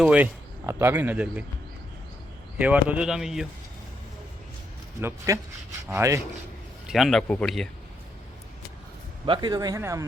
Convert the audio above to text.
ઓય, આ તો આગળ નજર ગઈ. હેવાર તો જો જામી ગયો લપટે. હા, એ ધ્યાન રાખવું પડશે. બાકી તો કંઈ છે ને આમ.